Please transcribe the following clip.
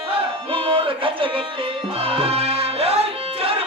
300 గజ్జ కట్టి. ఏయ్, చేరు.